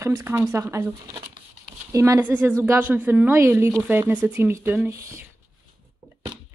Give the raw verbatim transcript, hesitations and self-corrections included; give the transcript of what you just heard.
Krimskrams-Sachen. Also, ich meine, das ist ja sogar schon für neue Lego-Verhältnisse ziemlich dünn. Ich.